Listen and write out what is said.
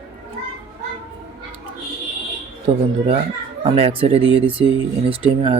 তো বন্ধুরা, আমরা এক সাইডে দিয়ে দিচ্ছি এনএসটিএম। আর